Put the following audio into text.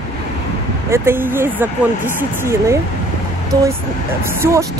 Это и есть закон десятины. То есть все, что